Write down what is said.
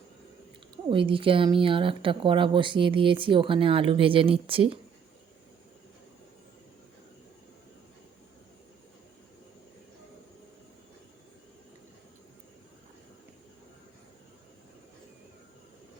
ওইদিকে আমি আর একটা কড়া বসিয়ে দিয়েছি, ওখানে আলু ভেজে নিচ্ছি।